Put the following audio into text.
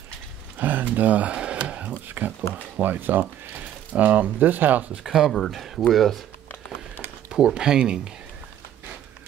And let's cut the lights off. This house is covered with poor painting.